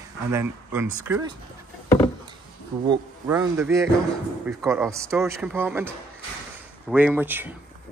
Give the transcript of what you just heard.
And then unscrew it. We walk round the vehicle, we've got our storage compartment, the way in which